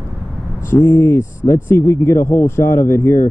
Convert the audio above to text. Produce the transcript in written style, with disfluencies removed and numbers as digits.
Jeez, let's see if we can get a whole shot of it here.